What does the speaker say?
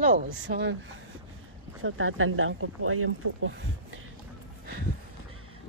Lawson. So, tatandaan ko po. Ayan po.